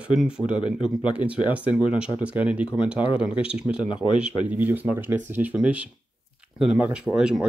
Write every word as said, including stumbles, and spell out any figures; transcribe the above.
fünf oder wenn irgendein Plugin zuerst sehen wollt, dann schreibt das gerne in die Kommentare, dann richte ich mich dann nach euch, weil die Videos mache ich letztlich nicht für mich, sondern mache ich für euch, um euch